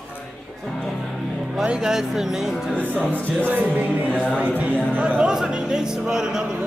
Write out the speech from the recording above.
Why are you guys so mean to This song's just for me now, the piano. I wasn't. He needs to write another.